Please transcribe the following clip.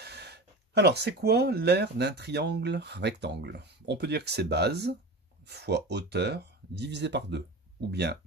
Alors, c'est quoi l'aire d'un triangle rectangle? On peut dire que c'est base fois hauteur divisé par 2, ou bien